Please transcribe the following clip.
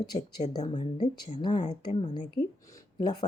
Check చేద్దామండి. చనా అయితే మనకి ఇలా.